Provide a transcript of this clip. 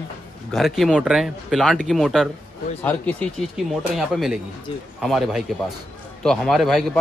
घर की मोटरें, प्लांट की मोटर, हर किसी चीज़ की मोटर यहाँ पे मिलेगी जी हमारे भाई के पास। तो हमारे भाई के पास।